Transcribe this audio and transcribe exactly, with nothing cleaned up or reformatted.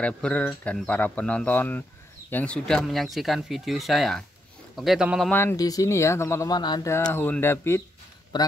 Subscriber dan para penonton yang sudah menyaksikan video saya. Oke teman-teman, di sini ya teman-teman ada Honda Beat.